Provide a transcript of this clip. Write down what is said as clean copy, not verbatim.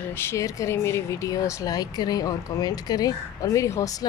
Share करें मेरी videos, like करें और कमेंट करें और मेरी हौसला।